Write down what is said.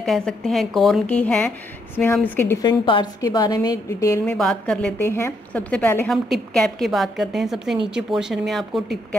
कह सकते हैं कॉर्न की है। इसमें हम इसके डिफरेंट पार्ट्स के बारे में डिटेल में बात कर लेते हैं। सबसे पहले हम टिप कैप की बात करते हैं। सबसे नीचे पोर्शन में आपको टिप कैप।